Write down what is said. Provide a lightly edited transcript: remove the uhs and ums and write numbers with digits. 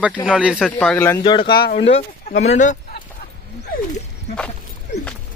Technology research park లంజోడకా ఉండు గమనుండు.